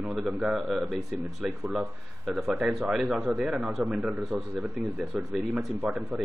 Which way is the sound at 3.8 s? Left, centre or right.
Centre.